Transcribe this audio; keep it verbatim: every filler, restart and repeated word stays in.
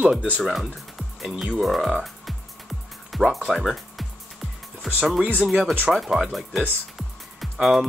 Lug this around and you are a rock climber, and for some reason you have a tripod like this, um,